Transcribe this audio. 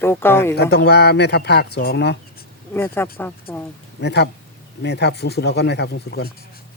ตัวเก่าอีก ก็ต้องว่าแม่ทัพภาคสองเนาะ แม่ทัพภาคสอง แม่ทัพสูงสุดเราก่อนแม่ทัพสูงสุดก่อน